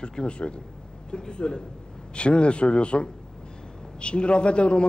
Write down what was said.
Türkü mü söyledin? Türkü söyledim. Şimdi ne söylüyorsun? Şimdi Rafet El Roman.